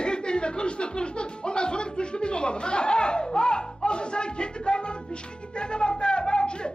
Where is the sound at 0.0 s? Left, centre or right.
Left.